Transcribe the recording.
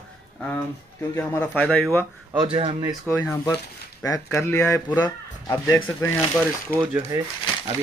क्योंकि हमारा फ़ायदा ही हुआ। और जो है हमने इसको यहाँ पर पैक कर लिया है पूरा, आप देख सकते हैं यहाँ पर इसको जो है अभी।